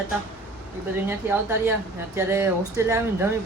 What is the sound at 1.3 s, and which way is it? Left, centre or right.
Speech, centre.